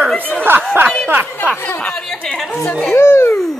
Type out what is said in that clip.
Out of your hands. Okay.